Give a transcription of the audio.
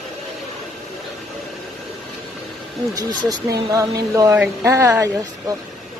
In Jesus' name, Amen, Lord. Ah, ayos ko.